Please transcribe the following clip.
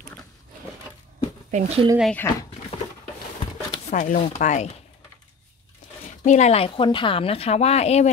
เป็นขี้เลื่อยค่ะ ใส่ลงไป มีหลายๆคนถามนะคะว่าเอ๊ะ